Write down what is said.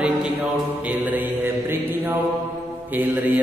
Breaking out फैल रही है, ब्रेकिंग आउट फैल रही है।